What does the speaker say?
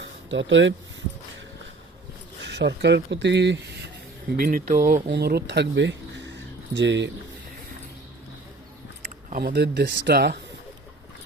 তো অতএব সরকারের প্রতি বিনীত অনুরোধ থাকবে যে আমাদের দেশটা।